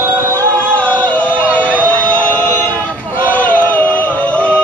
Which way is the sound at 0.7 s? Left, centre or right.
Left.